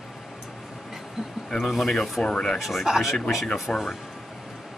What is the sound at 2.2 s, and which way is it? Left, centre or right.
Speech, centre.